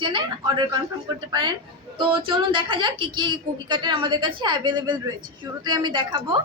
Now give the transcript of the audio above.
Order confirm করতে পারেন। তো চলুন দেখা যাক কি কি কুকি কাটার আমাদের কাছে অ্যাভেলেবেল রয়েছে। শুরুতে আমি দেখাবো।